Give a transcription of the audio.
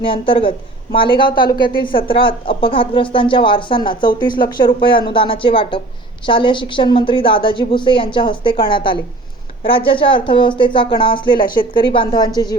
योजनेअंतर्गत मालेगाव तालुक्यातील 17 अपघातग्रस्तांच्या वारसांना 34 लक्ष रुपये अनुदानाचे वाटप शालेय शिक्षण मंत्री दादाजी भुसे यांच्या हस्ते करण्यात आले. राज्याच्या अर्थव्यवस्थेचा कणा असलेल्या शेतकरी बांधवांचे जीवन.